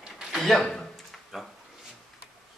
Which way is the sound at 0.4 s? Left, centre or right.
Centre.